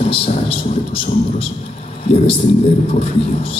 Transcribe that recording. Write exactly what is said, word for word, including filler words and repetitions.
Descansar sobre tus hombros y a descender por ríos.